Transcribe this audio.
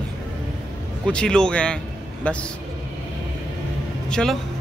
कुछ ही लोग हैं बस। चलो।